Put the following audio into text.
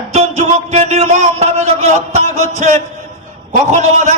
একজন যুবককে নির্মমভাবে যখন হত্যা করছে, কখনো বা।